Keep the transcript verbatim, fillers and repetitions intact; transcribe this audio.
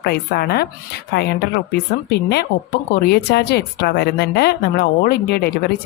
പ്രൈസാണ് five hundred റുപ്പീസും പിന്നെ ഒപ്പം courier charge extra വരുന്നുണ്ട്. നമ്മൾ all India delivery.